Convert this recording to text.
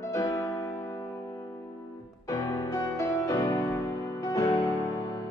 (no speech)